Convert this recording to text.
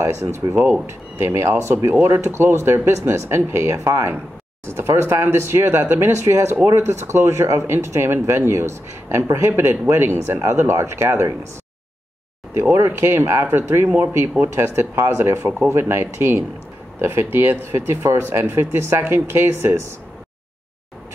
License revoked. They may also be ordered to close their business and pay a fine. This is the first time this year that the ministry has ordered the closure of entertainment venues and prohibited weddings and other large gatherings. The order came after three more people tested positive for COVID-19. The 50th, 51st, and 52nd cases.